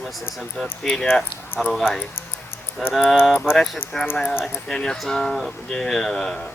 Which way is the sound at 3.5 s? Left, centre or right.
Centre.